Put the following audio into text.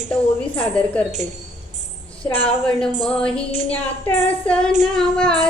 ओवी सादर करते. श्रावण महिन्यात सणावार.